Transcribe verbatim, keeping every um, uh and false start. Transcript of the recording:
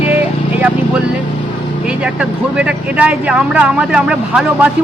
এই আপনি বললেন, এই যে একটা ধরবে, এটা এটাই যে আমরা আমাদের আমরা ভালোবাসি।